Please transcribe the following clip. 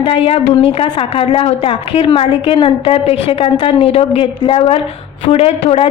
या भूमिका साकारल्या होत्या. अखेर मालिकेनंतर प्रेक्षकांचा निरोप घेतल्यावर पुढे थोड्या.